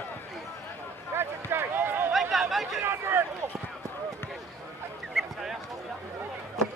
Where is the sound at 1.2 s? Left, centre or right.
Right.